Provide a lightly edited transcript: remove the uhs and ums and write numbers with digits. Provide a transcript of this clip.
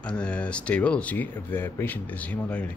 Stability if the patient is hemodynamically.